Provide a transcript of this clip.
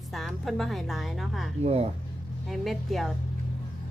3เพิ่นบ่ให้หลายเนาะค่ะ บ่ ให้เม็ดเดียว